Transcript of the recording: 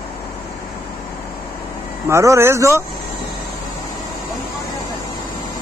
मारो रेस दो।